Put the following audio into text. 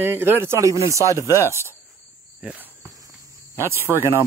It's not even inside the vest. Yeah. That's friggin'